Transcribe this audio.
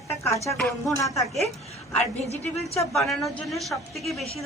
একটা কাঁচা গন্ধ না থাকে। আর ভেজিটেবল চপ বানানোর জন্য সব থেকে বেশি।